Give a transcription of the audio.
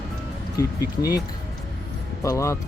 Такий пікнік, палатка.